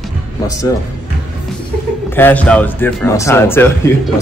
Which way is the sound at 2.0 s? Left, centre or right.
Centre.